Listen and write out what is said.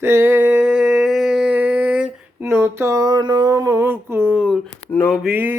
তে নূতন মুকুল নবী।